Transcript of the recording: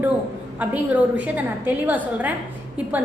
அப்படிங்கிற ஒரு விஷயத்தை நான் தெளிவாக சொல்கிறேன். இப்போ.